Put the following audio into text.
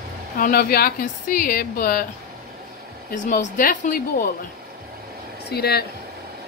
I don't know if y'all can see it, but it's most definitely boiling. See that?